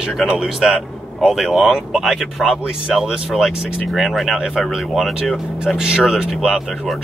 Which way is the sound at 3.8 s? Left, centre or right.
Centre.